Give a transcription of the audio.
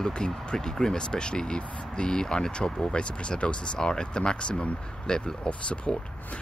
Looking pretty grim, especially if the inotrope or vasopressor doses are at the maximum level of support.